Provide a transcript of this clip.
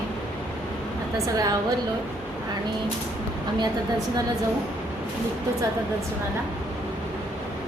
आता सगळं आवरलो आणि आम्ही आता दर्शनाला जाऊ. निघतोच आता दर्शनाला.